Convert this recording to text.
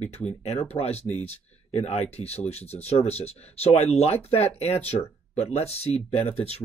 Between enterprise needs and IT solutions and services. So I like that answer, but let's see benefits.